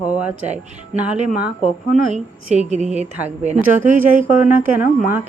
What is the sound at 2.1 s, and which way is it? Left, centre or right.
A woman's voice, right.